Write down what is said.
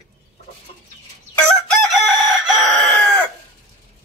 (no speech)